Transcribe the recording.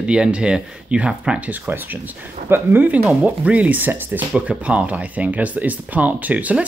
At the end here, you have practice questions. But moving on, what really sets this book apart, I think, is the part two. So let's